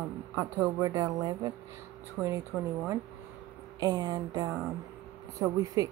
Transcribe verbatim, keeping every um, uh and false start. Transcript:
October the eleventh, twenty twenty-one. And um, so we fixed.